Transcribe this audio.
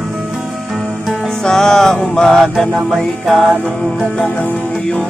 Sa umaga na may kalungkutan ng iyong